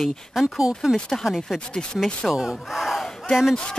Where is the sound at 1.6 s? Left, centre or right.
Left.